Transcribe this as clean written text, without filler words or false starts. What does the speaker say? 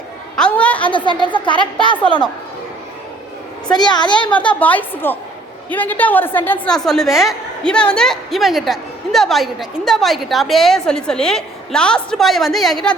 அவங்க அந்த சென்டென்ஸை கரெக்டாக சொல்லணும், சரியா? அதே மாதிரி தான் பாய்ஸுக்கும். இவங்கிட்ட ஒரு சென்டென்ஸ் நான் சொல்லுவேன், இவன் வந்து இவங்கிட்ட, இந்த பாய்கிட்ட, இந்த பாய்கிட்ட அப்படியே சொல்லி சொல்லி லாஸ்ட் பாய் வந்து என்கிட்ட.